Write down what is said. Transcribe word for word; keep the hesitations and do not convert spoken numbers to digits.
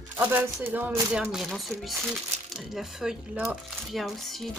Ah bah c'est dans le dernier, dans celui-ci, la feuille là vient aussi.